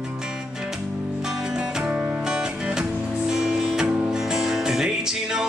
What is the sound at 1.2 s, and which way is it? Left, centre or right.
Music, centre.